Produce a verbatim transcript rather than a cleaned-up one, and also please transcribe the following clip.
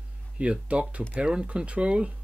Hier Dock to Parent Control.